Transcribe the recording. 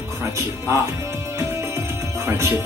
Crunch it up. Crunch it.